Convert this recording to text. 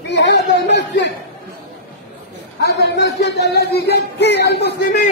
في هذا المسجد، هذا المسجد الذي يبكي المسلمين.